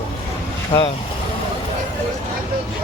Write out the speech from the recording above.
হ্যাঁ।